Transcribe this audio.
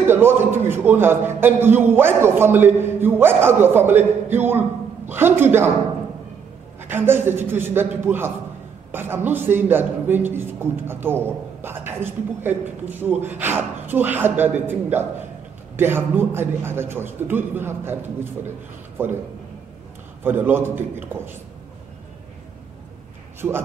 The law into his own hands, and he will wipe your family, he will wipe out your family, he will hunt you down. At times, that's the situation that people have. But I'm not saying that revenge is good at all. But at times people hurt people so hard, so hard that they think that they have no any other choice. They don't even have time to wait for the law to take its course. So.